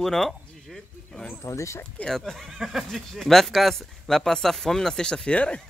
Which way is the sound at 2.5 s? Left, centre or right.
Centre.